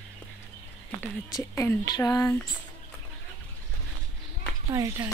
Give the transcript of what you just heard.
এটা হচ্ছে এন্ট্রান্স, আর এটা।